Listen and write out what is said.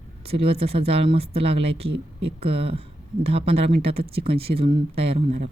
चुलीवरचा असा जाळ मस्त लागला आहे की एक 10-15 मिनटातच चिकन शिजून तयार होणार.